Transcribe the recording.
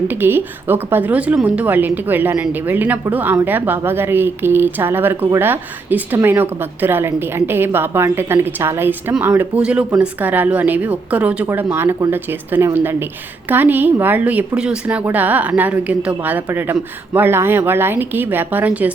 ఇంటికి ఒక 10 రోజుల ముందు వాళ్ళ ఇంటికి వెళ్ళానండి. వెళ్ళినప్పుడు ఆవిడ బాబా గారికి చాలా వరకు కూడా ఇష్టమైన ఒక భక్తురాలండి. అంటే బాబా అంటే తనకి చాలా ఇష్టం. ఆవిడ పూజలు పునస్కారాలు అనేవి ఒక్కరోజు కూడా మానకుండా చేస్తూనే ఉందండి. కానీ వాళ్ళు ఎప్పుడు చూసినా కూడా అనారోగ్యంతో బాధపడడం, వాళ్ళ ఆయనకి వ్యాపారం చేస్తూ.